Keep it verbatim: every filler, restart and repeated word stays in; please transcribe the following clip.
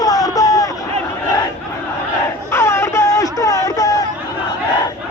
তোমার দেশ, আমার দেশ, তোমার দেশ।